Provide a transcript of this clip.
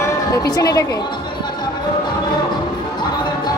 পিছনে এটাকে।